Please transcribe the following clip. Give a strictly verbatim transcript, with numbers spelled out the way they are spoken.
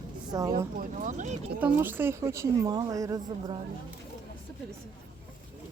Сало. Потому что их очень мало и разобрали. сто п'ятдесят.